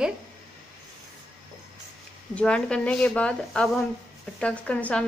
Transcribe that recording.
Joint करने के बाद अब हम टक्स का निशान।